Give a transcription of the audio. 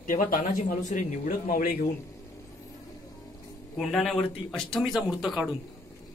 तेव्हा तानाजी मालुसरे निवडक मावळे घेऊन कोंढाण्यावरती अष्टमीचा मुहूर्त काढून.